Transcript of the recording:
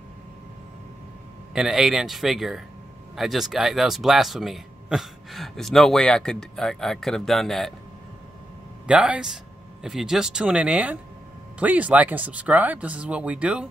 In an 8-inch figure. That was blasphemy. There's no way I could have done that. Guys, if you're just tuning in, please like and subscribe. This is what we do.